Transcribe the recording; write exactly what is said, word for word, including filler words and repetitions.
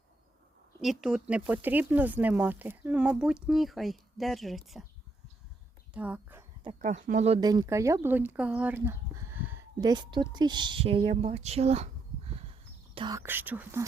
І тут не потрібно знімати. Ну, мабуть, ні, хай держиться. Так, така молоденька яблунька гарна. Десь тут іще я бачила. Так, що в нас?